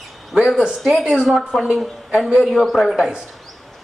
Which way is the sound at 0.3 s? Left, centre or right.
Centre.